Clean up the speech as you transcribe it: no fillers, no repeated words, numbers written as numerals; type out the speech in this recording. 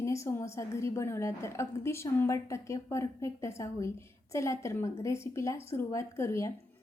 समोसा घरी बनवला तर अगदी 100% परफेक्ट असा होईल. चला तर मग रेसिपीला सुरुवात करूया.